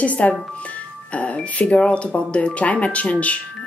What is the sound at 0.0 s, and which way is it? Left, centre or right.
Speech, left.